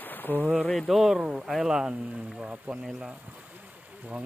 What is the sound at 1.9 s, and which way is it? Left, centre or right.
Speech, right.